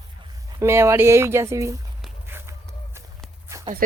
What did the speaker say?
મેં વાડી આવી ગયા છીએ.